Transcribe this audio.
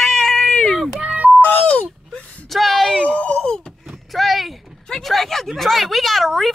Game! Oh! Trey! Trey! Trey, we got a